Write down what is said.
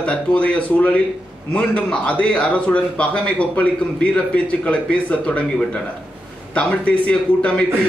தற்போதைய சூழலில் மீண்டும் அதே அரசுடன் பகைமை கொப்பளிக்கும் வீர பேச்சுக்களை பேச தொடங்கிவிட்டனர். தமிழ் தேசிய கூட்டமைப்பில்.